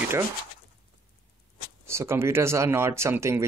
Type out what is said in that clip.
So computers are not something which